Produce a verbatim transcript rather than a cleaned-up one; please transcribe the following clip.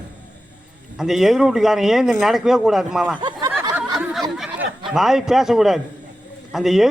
அந்த எதிர் வீட்டுக்காரன் ஏந்து நடக்கவே கூடாது மாமா, வாய் பேசக்கூடாது. அந்த.